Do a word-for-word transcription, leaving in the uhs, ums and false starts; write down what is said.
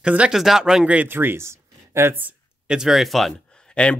Because the deck does not run grade threes. And it's, it's very fun. And